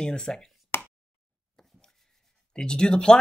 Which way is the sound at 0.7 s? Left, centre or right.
Left.